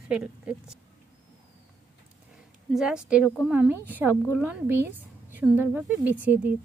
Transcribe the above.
ফেলে দিচ্ছি। জাস্ট এরকম আমি সবগুলো বীজ সুন্দরভাবে বিছিয়ে দিচ্ছি।